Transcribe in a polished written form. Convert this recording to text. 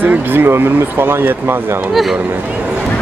Bizim ömrümüz falan yetmez yani onu görmeye.